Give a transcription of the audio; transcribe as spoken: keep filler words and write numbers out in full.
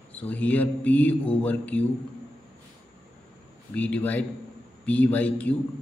So here P over Q, we divide P by Q.